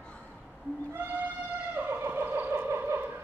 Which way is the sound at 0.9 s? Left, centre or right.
Right.